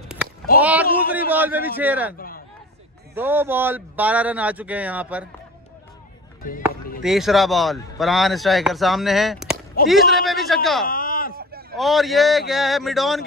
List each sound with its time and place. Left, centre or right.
0.6 s a man's voice: centre
2.1 s a sound: left
3.2 s a man's voice: centre
6.6 s a man's voice: centre
10.9 s a sound: left
11.7 s a man's voice: centre